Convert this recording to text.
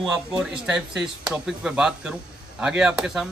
आपको और इस टाइप से इस टॉपिक पे बात करूं आगे आपके सामने।